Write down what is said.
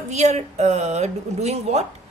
We are doing what?